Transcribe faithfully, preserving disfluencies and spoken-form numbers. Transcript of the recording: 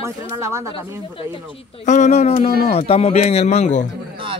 Vamos a estrenar la banda también, porque ahí no. No, no, no, no, no, no, estamos bien en el mango.